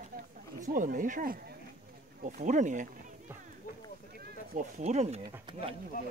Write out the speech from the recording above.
你坐着没事儿，我扶着你，我扶着你，你把衣服给。